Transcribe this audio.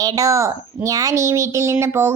എടോ, ഞാൻ ഈ വീട്ടിൽ നിന്ന്.